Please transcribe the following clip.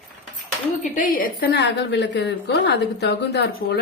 உங்ககிட்ட எத்தனை அகல் விளக்கு இருக்கோ அதுக்கு தகுந்தாற் போல.